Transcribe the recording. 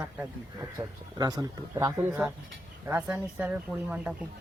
সারটা দিতে। আচ্ছা আচ্ছা। রাসায়নিক। রাসায়নিক সার? রাসায়নিক সারের পরিমাণটা খুব।